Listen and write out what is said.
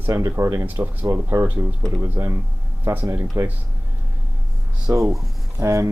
Sound recording and stuff because of all the power tools, but it was a fascinating place. So.